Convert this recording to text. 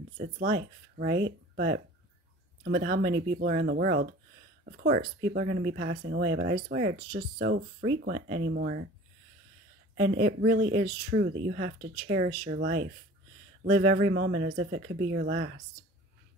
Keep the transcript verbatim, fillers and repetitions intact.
It's life, right? But with how many people are in the world, of course, people are gonna be passing away, but I swear it's just so frequent anymore. And it really is true that you have to cherish your life. Live every moment as if it could be your last.